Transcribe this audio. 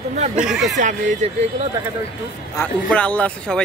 তোমরা বিল দিতেছি আমি, এই যে এগুলো দেখা দাও একটু। উপরে আল্লাহ আছে সবাই।